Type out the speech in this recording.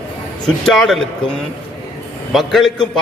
சுற்றாடலுக்கும் மக்களுக்கும்.